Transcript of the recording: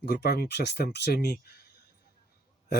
Grupami przestępczymi.